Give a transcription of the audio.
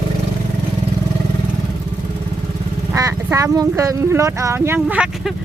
อ่ะ3 โมงครึ่งรถออกยังพัก